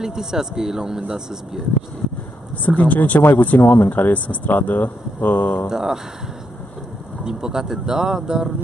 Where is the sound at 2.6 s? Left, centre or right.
Left.